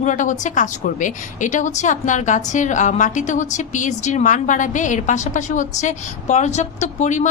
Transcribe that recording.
গুঁড়াটা হচ্ছে কাজ করবে। এটা হচ্ছে আপনার গাছের মাটিতে হচ্ছে পিএইচডির মান বাড়াবে, এর পাশাপাশি হচ্ছে পর্যাপ্ত পরিমাণ।